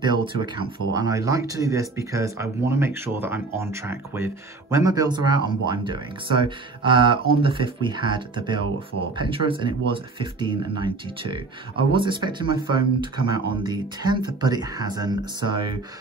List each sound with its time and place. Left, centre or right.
0.0 s speech: centre